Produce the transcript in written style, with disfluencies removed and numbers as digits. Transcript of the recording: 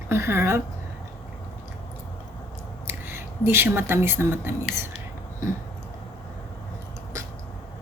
Ang sarap. Hindi siya matamis na matamis.